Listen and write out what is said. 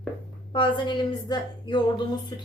Bazen elimizde yoğurduğumuz süt.